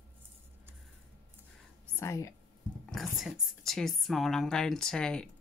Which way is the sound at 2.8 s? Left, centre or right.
Centre.